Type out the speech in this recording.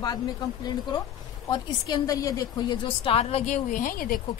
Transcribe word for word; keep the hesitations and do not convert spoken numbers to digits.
बाद में कंप्लेंट करो। और इसके अंदर ये देखो, ये जो स्टार लगे हुए हैं, ये देखो।